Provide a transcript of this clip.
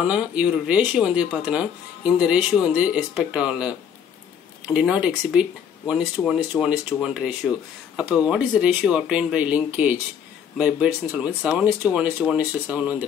ஆனால் இவர் ரேஷியோ வந்து பார்த்தோன்னா இந்த ரேஷியோ வந்து எக்ஸ்பெக்ட் ஆகலை, did not exhibit 1:1:1:1 ratio. அப்போ what is the ratio obtained by linkage by birds சொல்லும்போது 7:1:1:7 வந்து.